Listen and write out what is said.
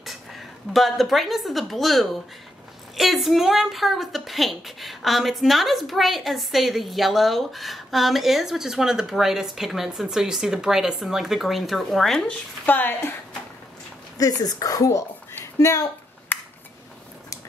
But the brightness of the blue is more on par with the pink. It's not as bright as, say, the yellow is, which is one of the brightest pigments, and so you see the brightest in like the green through orange, but this is cool. Now,